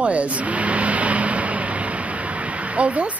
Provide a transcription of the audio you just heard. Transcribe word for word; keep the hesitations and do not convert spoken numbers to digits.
Lawyers. Although